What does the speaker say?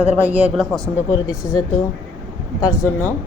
তাদের ভাইয়া এগুলো পছন্দ করে দিচ্ছে যেহেতু, তার জন্য।